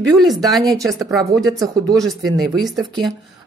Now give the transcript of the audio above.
В вестибюле здания часто проводятся художественные выставки.